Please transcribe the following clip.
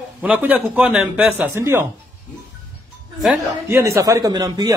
Unakuja kukona M-Pesa, si ndio? Eh? Hiyo ni Safaricom inampigia.